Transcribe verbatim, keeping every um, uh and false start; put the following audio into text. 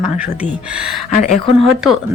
মাংস দিয়ে। আর এখন হয়তো।